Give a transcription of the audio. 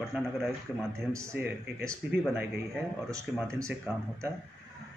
पटना नगर आयुक्त के माध्यम से एक SPV बनाई गई है और उसके माध्यम से काम होता है।